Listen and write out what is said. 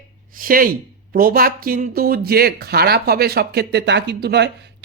সেই প্রভাব কিন্তু যে খারাপ হবে সব ক্ষেত্রে তা কিন্তু নয়।